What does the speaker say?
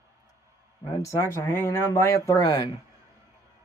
Red Sox are hanging on by a thread.